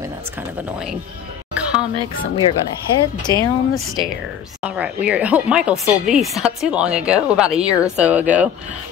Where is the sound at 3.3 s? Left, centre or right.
Centre.